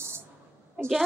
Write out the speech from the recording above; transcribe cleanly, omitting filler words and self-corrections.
Again.